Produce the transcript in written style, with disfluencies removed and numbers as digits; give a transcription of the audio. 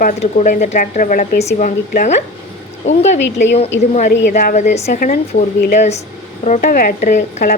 பார்த்துட்டு கூட இந்த டிராக்டரை விலை பேசி வாங்கிக்கலாங்க. உங்கள் வீட்லேயும் இது மாதிரி ஏதாவது second hand four wheelers, rotavator,